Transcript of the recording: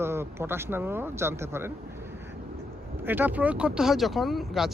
Potash নামেও জানতে পারেন। এটা প্রয়োগ করতে হয় যখন গাছ।